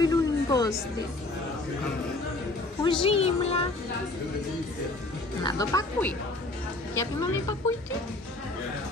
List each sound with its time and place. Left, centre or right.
0.0 s a sound: centre
2.8 s speech: centre
5.4 s speech: centre